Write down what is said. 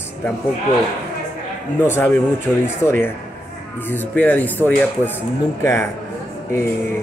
Tampoco no sabe mucho de historia. Y si supiera de historia, pues nunca.